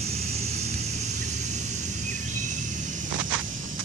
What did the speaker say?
(no speech)